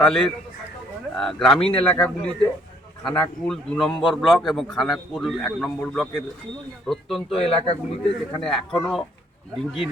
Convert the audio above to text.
ঘাটালের গ্রামীণ এলাকাগুলিতে খানাকুল 2 নম্বর ব্লক এবং খানাকুল 1 নম্বর ব্লকের প্রত্যন্ত এলাকাগুলিতে যেখানে এখনও ডিঙ্গি।